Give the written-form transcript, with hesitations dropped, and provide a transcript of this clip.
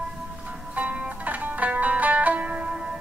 (no speech)